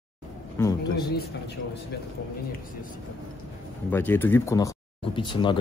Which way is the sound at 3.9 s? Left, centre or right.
Centre.